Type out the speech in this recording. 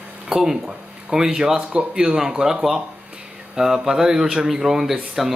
Comunque, come dice Vasco, io sono ancora qua. Patate dolci al microonde si stanno